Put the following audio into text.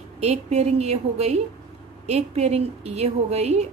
एक पेयरिंग ये हो गई, एक पेयरिंग ये हो गई।